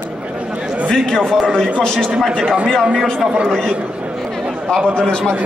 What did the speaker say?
Δίκαιο φορολογικό σύστημα και καμία μείωση του αφορολογήτου. Αποτελεσματική.